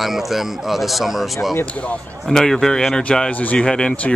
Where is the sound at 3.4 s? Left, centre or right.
Left.